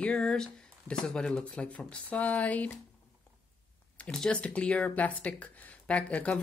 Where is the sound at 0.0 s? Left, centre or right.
Centre.